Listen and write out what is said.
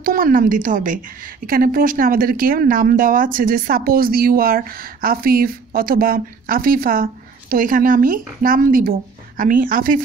তোমার নাম দিতে হবে। এখানে প্রশ্নে আমাদেরকে নাম দেওয়া আছে যে সাপোজ you আর আফিফ অথবা আফিফা। তো এখানে আমি নাম দিব, আমি আফিফ।